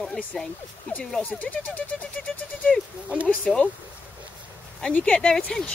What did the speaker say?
Not listening. You do lots of do do do do do do do do do on the whistle, and you get their attention.